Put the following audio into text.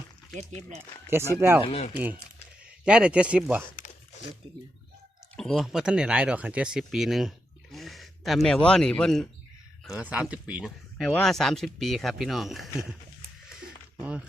70แล้ว 70แล้ว ยายได้70บ่ 70นะ โอ้บ่ทันได้หลายดอกคัน70ปีหนึ่งแต่แม่ว่านี่เพิ่น เออ30 ปีนะ แม่ว่า30 ปีครับพี่น้อง โอ้